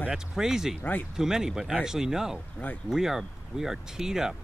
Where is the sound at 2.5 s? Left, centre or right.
Left.